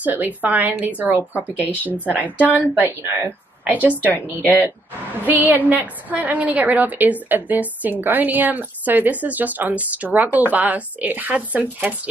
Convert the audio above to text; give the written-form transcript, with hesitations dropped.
Absolutely fine. These are all propagations that I've done, but you know, I just don't need it. The next plant I'm going to get rid of is this Syngonium. So this is just on Struggle Bus. It had some pest